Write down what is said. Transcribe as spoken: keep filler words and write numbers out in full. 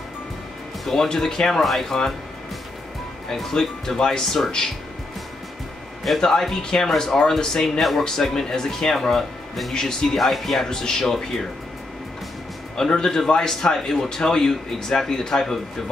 Go onto the camera icon and click Device Search. If the I P cameras are in the same network segment as the camera, then you should see the I P addresses show up here. Under the device type, it will tell you exactly the type of device.